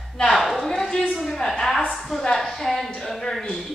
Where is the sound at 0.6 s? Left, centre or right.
Centre.